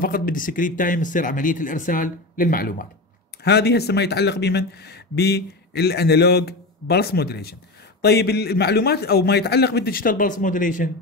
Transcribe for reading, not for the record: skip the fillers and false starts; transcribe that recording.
فقط بال discrete time تصير عملية الإرسال للمعلومات. هذه هسه ما يتعلق بمن؟ بال analog pulse modulation. طيب، المعلومات أو ما يتعلق بال digital pulse modulation.